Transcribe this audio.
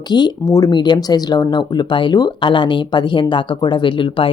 3 medium సైజులో ఉన్న ఉల్లిపాయలు, అలానే 15 దాకా కూడా వెల్లుల్లిపాయలు.